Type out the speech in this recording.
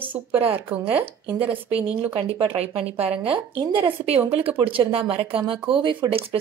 சூப்பராக இருக்குங்க. இந்த ரெசிபி நீங்களும் கண்டிப்பாக ட்ரை பண்ணி பாருங்கள். இந்த ரெசிபி உங்களுக்கு பிடிச்சிருந்தா மறக்காமல் கோவை ஃபுட் எக்ஸ்பிரஸ்.